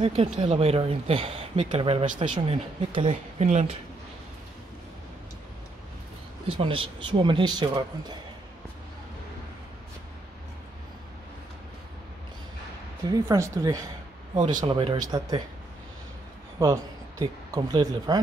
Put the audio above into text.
Second elevator in the Mikkeli railway station in Mikkeli, Finland. This one is Suomen Hissiurakointi. The difference to the Otis elevator is that the completely brand